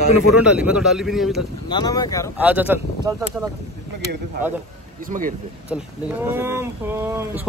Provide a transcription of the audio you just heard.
तूने फोटो डाली, मैं तो डाली भी नहीं अभी तक। ना ना, मैं कह रहा हूँ। आजा चल चल चल चल, इसमें घेर दे, आजा इसमें घेर दे, चल लेके।